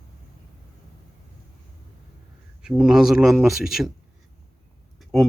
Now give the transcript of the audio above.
Şimdi bunun hazırlanması için